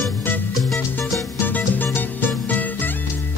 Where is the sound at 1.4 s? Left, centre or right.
Left.